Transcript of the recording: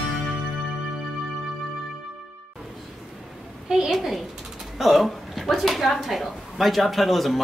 Hey, Anthony. Hello. What's your job title? My job title is a